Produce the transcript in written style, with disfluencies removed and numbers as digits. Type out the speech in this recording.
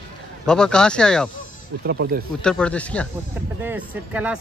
बाबा कहाँ से आए आप? उत्तर प्रदेश। उत्तर प्रदेश क्या? उत्तर प्रदेश।